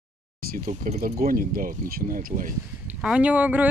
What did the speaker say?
И только когда гонит, да, вот начинает лаять. А у него, говорю,